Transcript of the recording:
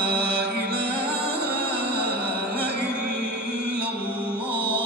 إله إلا الله.